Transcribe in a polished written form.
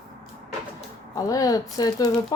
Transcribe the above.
Але це той випадок.